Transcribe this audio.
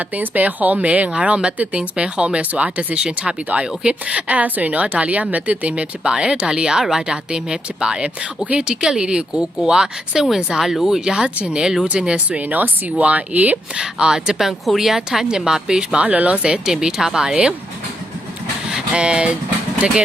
Things ပဲဟောမယ်ငါတော့ Mythic Things ပဲဟောမယ်ဆိုတာ decision ချပြီးသွားပြီ။ Okay အဲ့ဒါဆိုရင်တော့ဒါလေးက Mythic theme ပဲဖြစ်ပါတယ်ဒါလေးက Rider theme ပဲဖြစ်ပါတယ်။ Okay ဒီကတ်လေးတွေကိုကိုကစိတ်ဝင်စားလို့ရချင်တယ်လိုချင်တယ်ဆိုရင်တော့ CYA ဂျပန်ကိုရီးယားထိုင်းမြန်မာ page မှာလောလောဆယ်တင်ပေးထားပါတယ်။အဲတကယ်။